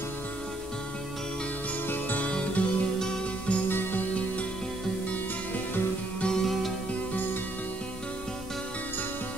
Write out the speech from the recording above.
(no speech)